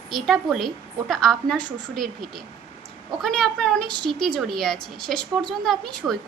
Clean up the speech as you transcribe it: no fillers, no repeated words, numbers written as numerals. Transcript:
এটা বলে ওটা আপনার শ্বশুরের ভিটে, ওখানে আপনার অনেক স্মৃতি জড়িয়ে আছে। শেষ পর্যন্ত আপনি সই।